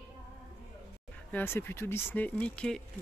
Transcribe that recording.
Là, c'est plutôt Disney, Mickey.